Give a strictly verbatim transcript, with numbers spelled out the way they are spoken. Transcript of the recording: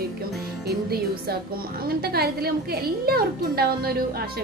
ഉപയോഗിക്കും, എന്ത് യൂസ് ആക്കും, അങ്ങനത്തെ കാര്യത്തിൽ നമുക്ക് എല്ലാവർക്കും ഉണ്ടാവുന്ന ഒരു ആശങ്ക.